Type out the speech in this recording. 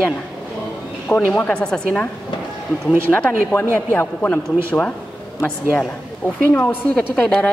Jana. Kwa ni mwaka sasa sina mtumishi, na hata nilipohamia pia hakukuwa na mtumishi wa masijala. Ufinyu wa usii katika idara.